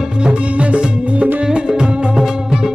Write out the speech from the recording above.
दिए सीने।